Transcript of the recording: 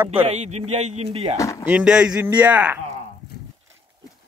India is India is India. India is India.